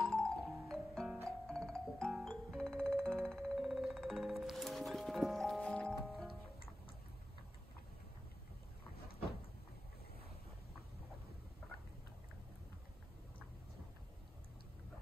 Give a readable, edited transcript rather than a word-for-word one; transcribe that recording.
(no speech)